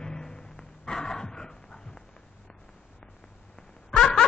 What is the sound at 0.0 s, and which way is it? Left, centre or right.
Dog, centre.